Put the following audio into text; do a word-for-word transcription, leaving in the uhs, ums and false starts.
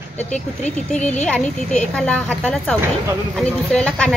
तर ते कुत्री तिथे गेली आणि तिथे एकाला हाताला चावली आणि दुसऱ्याला कानाला.